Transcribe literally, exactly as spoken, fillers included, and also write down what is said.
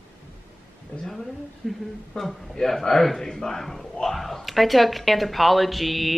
Is that what it is? Mm-hmm. Huh. Yeah, I haven't taken bio in a while. I took anthropology.